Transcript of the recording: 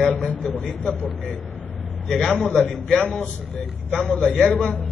Realmente bonita porque llegamos, la limpiamos, le quitamos la hierba.